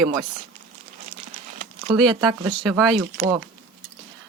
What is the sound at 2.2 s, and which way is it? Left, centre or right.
Speech, centre.